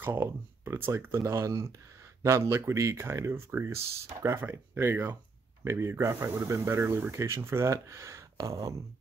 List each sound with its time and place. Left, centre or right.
0.0 s speech: right
4.4 s speech: right